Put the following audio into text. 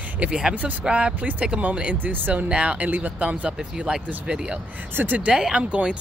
If you haven't subscribed, please take a moment and do so now and leave a thumbs up if you like this video. So today I'm going